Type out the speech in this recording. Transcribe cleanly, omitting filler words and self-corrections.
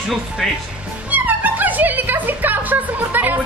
Nu se trece. Eu mă pătlăjelnic ca să-i calc și să murdărească.